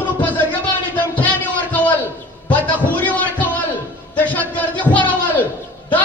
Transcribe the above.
په ذریعه باندې دمکیانې ورکول، بتخوري ورکول، دهشتګردي خورول. دا.